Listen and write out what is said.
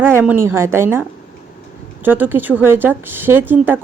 এমনই হয়, তাই না? যত কিছু হয়ে যাক সে চিন্তা।